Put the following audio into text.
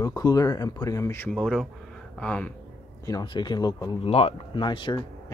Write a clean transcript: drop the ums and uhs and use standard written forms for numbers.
Cooler and putting a Mishimoto, you know, so it can look a lot nicer.